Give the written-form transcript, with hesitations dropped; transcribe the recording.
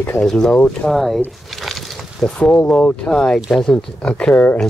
Because low tide, the full low tide doesn't occur.